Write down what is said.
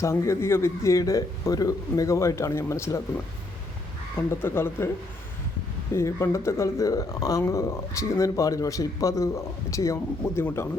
സാങ്കേതിക വിദ്യയുടെ ഒരു മികവായിട്ടാണ് ഞാൻ മനസ്സിലാക്കുന്നത്. പണ്ടത്തെ കാലത്ത് അങ്ങ് ചെയ്യുന്നതിന് പാടില്ല. പക്ഷേ ഇപ്പം അത് ചെയ്യാൻ ബുദ്ധിമുട്ടാണ്.